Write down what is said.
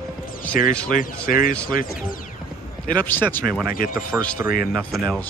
Seriously? Seriously? It upsets me when I get the first three and nothing else.